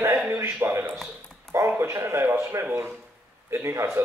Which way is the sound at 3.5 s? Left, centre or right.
Right.